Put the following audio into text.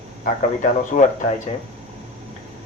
આ કવિતાનો શું અર્થ થાય છે?